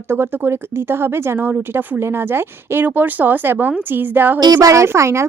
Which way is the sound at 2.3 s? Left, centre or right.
Right.